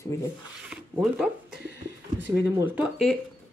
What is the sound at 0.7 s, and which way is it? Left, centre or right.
Speech, centre.